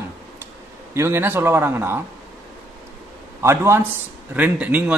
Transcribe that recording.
இவங்க என்ன சொல்ல வராங்கன்னா, அட்வான்ஸ் ரெண்ட் நீங்கள்.